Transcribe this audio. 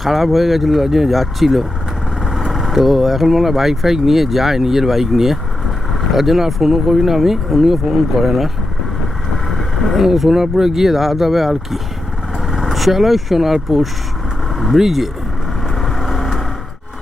খারাপ হয়ে গেছিলো, তার জন্য যাচ্ছিলো। তো এখন মনে হয় বাইক ফাইক নিয়ে যায়, নিজের বাইক নিয়ে, তার জন্য আর ফোনও করি না আমি, উনিও ফোন করে না। সোনারপুরে গিয়ে দাঁড়াতে হবে আর কি। চলো সোনারপুর ব্রিজে।